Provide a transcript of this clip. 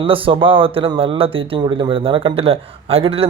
നല്ല സ്വഭാവത്തിലും നല്ല തീറ്റയും കൂടിയും വരുന്നതാണ്. കണ്ടില്ലേ, അകിടിൽ.